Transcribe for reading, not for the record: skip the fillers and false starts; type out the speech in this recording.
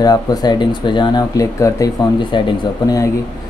फिर आपको सेटिंग्स पे जाना है और क्लिक करते ही फ़ोन की सेटिंग्स ओपन आएगी।